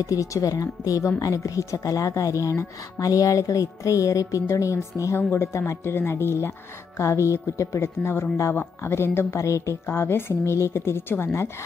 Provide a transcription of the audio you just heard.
തിരിച്ചു വരണം. ദൈവം അനുഗ്രഹിച്ച കലാകാരിയാണ്. മലയാളികൾ ഇത്രയേറെ പിന്തുണയും സ്നേഹവും കൊടുത്ത മറ്റൊരു നടിയില്ല. കാവ്യയെ കുറ്റപ്പെടുത്തുന്നവർ ഉണ്ടാവാം. അവരെന്തും പറയട്ടെ. കാവ്യ സിനിമയിലേക്ക് തിരിച്ചു വന്നാൽ.